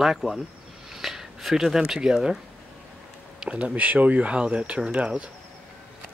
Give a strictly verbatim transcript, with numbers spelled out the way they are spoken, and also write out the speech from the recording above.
Black one. Fitted them together, and let me show you how that turned out.